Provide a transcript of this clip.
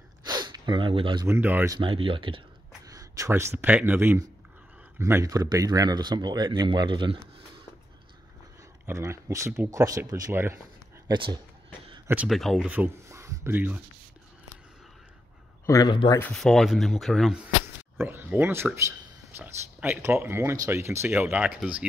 I don't know where those windows, maybe I could trace the pattern of them. Maybe put a bead around it or something like that and then weld it in. I don't know. We'll cross that bridge later. That's a big hole to fill. But anyway, I'm going to have a break for 5 and then we'll carry on. Right, morning trips. So it's 8 o'clock in the morning, so you can see how dark it is here.